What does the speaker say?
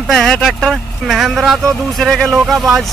पे है ट्रैक्टर। महिंद्रा तो दूसरे के लोग। आज।